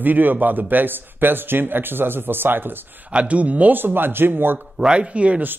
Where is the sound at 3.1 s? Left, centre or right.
Right.